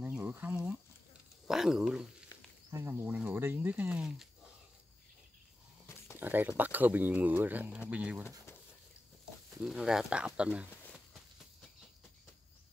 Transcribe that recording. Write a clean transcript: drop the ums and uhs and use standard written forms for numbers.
Ngựa không luôn á. Quá ngựa luôn. Hay là mùa này ngựa đi không biết nha. Ở đây là bắt hơi bị nhiều ngựa rồi đó. Ừ, bị nhiều rồi đó. Nó ra tạp tao nè.